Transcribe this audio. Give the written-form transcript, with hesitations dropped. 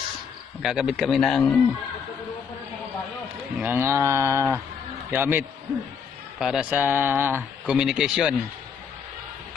Magkakabit kami ng mga gamit para sa communication.